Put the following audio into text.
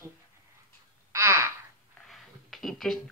He just.